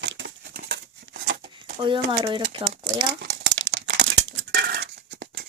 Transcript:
우유마루 이렇게 왔고요.